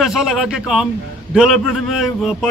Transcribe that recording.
पैसा लगा के काम डेवलपमेंट में।